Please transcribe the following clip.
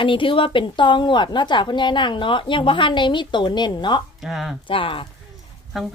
อันนี้ถือว่าเป็นตองวดเนาะจ้ะคุณยายนางเนาะยังบ่ทันได้มีโตเน้นเนาะ จ้า จ้า พัง